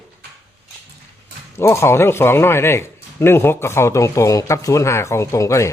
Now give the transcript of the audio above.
โอ้ เข้าทั้งสองน้อยได้ 16 ก็เข้าตรงๆ กับ 05 เข้าตรงก็นี่